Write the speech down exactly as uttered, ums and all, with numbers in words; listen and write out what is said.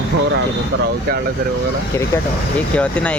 ಅವ್ರು ಆಡ್ತಾರೆ, ಅವಕ್ಕೆ ಆಡ್ಲಕ್ ಸರಿ ಹೋಗಲ್ಲ. ಕ್ರಿಕೆಟ್ ಈಗ ಕೇಳ್ತೀನಿ.